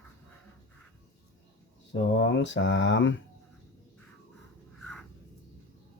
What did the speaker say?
23